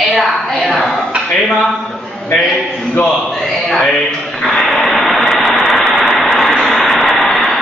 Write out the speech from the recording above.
A 啦 A 啦。 A 吗？A，请坐。 A。